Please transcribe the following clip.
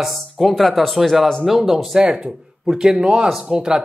As contratações elas não dão certo porque nós contratamos.